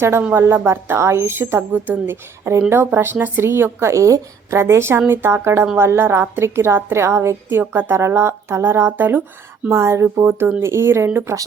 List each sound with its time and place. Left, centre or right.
0.0 s a woman's voice: right
9.6 s a woman's voice: right